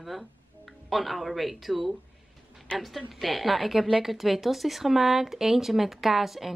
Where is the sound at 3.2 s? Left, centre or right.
Centre.